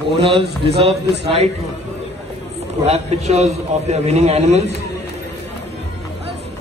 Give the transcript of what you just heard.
Owners deserve this right to have pictures of their winning animals.